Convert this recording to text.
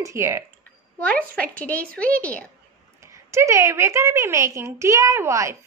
Here. What is for today's video? Today we're going to be making DIY.